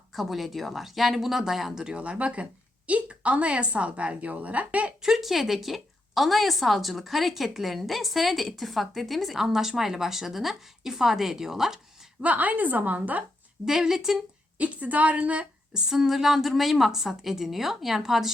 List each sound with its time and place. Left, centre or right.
0.1 s a woman's voice: centre
1.7 s speech: centre
2.0 s a woman's voice: right
5.0 s a woman's voice: centre
12.2 s a woman's voice: right
13.7 s speech: centre
14.6 s a woman's voice: right
15.9 s speech: centre